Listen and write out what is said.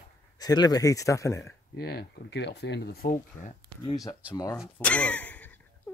It's a little bit heated up, isn't it? Yeah, got to get it off the end of the fork yet. Use that tomorrow for work.